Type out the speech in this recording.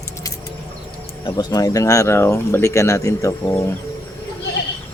Tapos mga ilang araw, balikan natin to kung